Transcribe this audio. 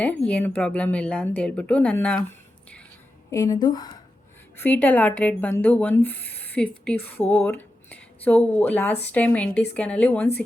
ಏನು ಪ್ರಾಬ್ಲಮ್ ಇಲ್ಲ ಅಂತ ಹೇಳ್ಬಿಟ್ಟು. ನನ್ನ ಏನದು foetal heart rate ಬಂದು 154. So last time NT ಸ್ಕ್ಯಾನಲ್ಲಿ 1.